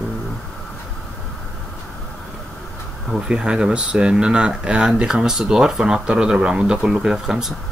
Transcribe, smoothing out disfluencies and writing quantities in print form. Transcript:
هو في حاجة بس ان أنا عندي 5 أدوار، فأنا هضطر اضرب العمود ده كله كده في 5.